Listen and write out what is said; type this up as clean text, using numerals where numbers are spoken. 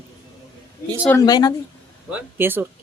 કેશોરભાઈ નથી? કેશોર.